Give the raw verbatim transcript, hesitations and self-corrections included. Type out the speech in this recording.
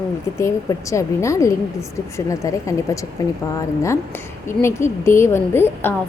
உங்களுக்கு தேவைப்பட்டுச்சு அப்படின்னா லிங்க் டிஸ்கிரிப்ஷனில் தரேன், கண்டிப்பாக செக் பண்ணி பாருங்கள். இன்றைக்கி டே வந்து.